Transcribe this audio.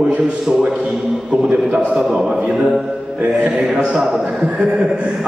Hoje eu estou aqui como deputado estadual. A vida é engraçada, né?